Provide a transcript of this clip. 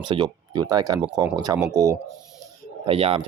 สยบอยู่ใต้การปกครองของชาวมองโก พยายาม